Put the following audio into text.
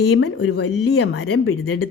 ഭീമൻ ഒരു വലിയ മരം പിഴുതെടുത്ത്.